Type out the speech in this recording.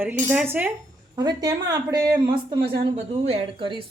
કરી લીધા છે. હવે તેમાં આપણે મસ્ત મજાનું બધું એડ કરીશું.